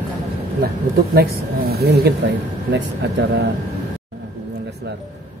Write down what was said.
Nah, untuk next, ini mungkin terakhir, next acara hubungan Leslar.